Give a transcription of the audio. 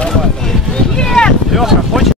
Леха, хочешь?